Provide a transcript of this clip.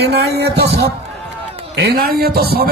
NIA তো সবে।